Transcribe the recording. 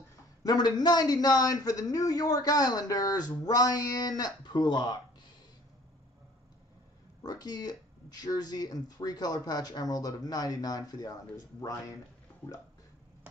Number to 99 for the New York Islanders, Ryan Pulock. Rookie jersey and three-color patch emerald out of 99 for the Islanders, Ryan Pulock.